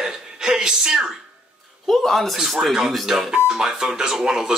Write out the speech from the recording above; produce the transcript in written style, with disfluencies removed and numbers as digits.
Hey Siri! Who honestly still use that? My phone doesn't want to listen.